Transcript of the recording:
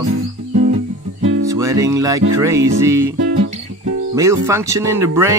Sweating like crazy. Malfunction in the brain.